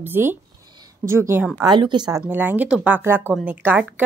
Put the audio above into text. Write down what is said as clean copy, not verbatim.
सब्ज़ी जो कि हम आलू के साथ मिलाएंगे। तो बाकला को हमने काट कर।